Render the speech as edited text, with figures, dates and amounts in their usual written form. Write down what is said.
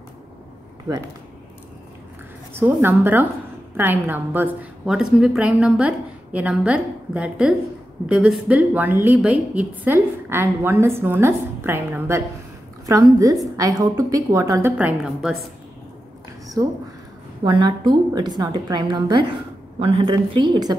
12. So number of prime numbers. What is meant by prime number? A number that is divisible only by itself and 1 is known as prime number. From this I have to pick what are the prime numbers. So 102, it is not a prime number. 103, it's a